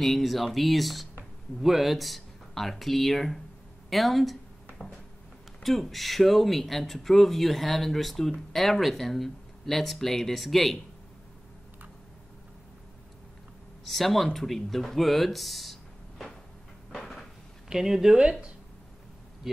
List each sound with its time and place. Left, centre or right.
0.0 s speech: centre
5.6 s speech: centre
13.8 s speech: centre
16.9 s cupboard open or close: centre
17.6 s speech: centre
19.4 s speech: centre